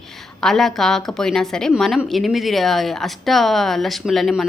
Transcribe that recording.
అలా కాకపోయినా సరే మనం 8 అష్టలక్ష్ములని మనం.